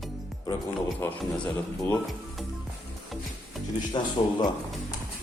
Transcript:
Bura qonaq otağı üçün nəzərdə tutulub. Girişdən solda.